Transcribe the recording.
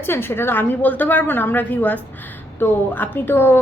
সেটা তো আমি বলতে পারবো না, আমরা ভিউয়ার্স। তো আপনি তো